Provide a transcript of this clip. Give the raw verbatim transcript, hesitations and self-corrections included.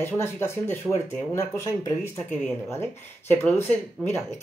Es una situación de suerte, una cosa imprevista que viene, ¿vale? Se produce, mira, es